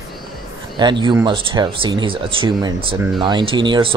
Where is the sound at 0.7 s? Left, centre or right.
Centre.